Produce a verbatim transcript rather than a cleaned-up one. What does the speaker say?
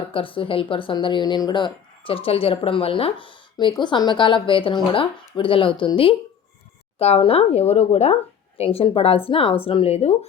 Workers, helpers అందరి union కూడా చర్చలు జరపడం వలన మీకు సమ్మెకాల వేతనం కూడా విడుదలవుతుంది. కావున ఎవరు కూడా టెన్షన్ పడాల్సిన అవసరం లేదు.